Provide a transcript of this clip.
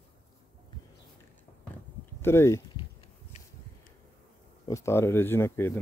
3. Ăsta are regină că e din